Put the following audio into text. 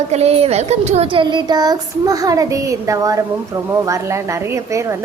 மக்களே, welcome to Telly Talks. Mahanadi இந்த வாரமும் ப்ரோமோ வரல. நிறைய பேர் வந்து